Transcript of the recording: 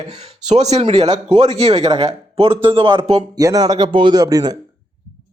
Social மீடியாவில் கோரிக்கையை வைக்கிறாங்க. பொறுத்திருந்து பார்ப்போம் என்ன நடக்க போகுது அப்படின்னு.